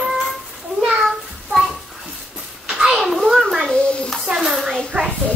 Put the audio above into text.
No, but I have more money in some of my purses.